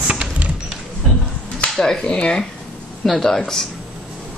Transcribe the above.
It's dark in here. No dogs.